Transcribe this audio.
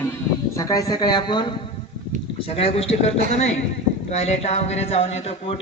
सकाळी सकाळी आपण सगळ्या गोष्टी करतो का नाही? टॉयलेटला वगैरे जाऊन येतो, पोट.